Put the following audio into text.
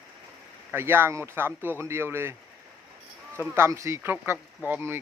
ไก่ย่างหมดสามตัวคนเดียวเลย ส้มตำสี่ครกครับบอมนี่